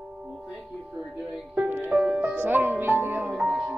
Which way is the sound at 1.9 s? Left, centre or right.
Centre.